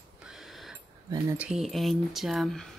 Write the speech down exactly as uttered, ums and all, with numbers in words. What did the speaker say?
Vanity and um,